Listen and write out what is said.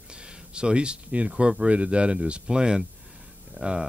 So he incorporated that into his plan.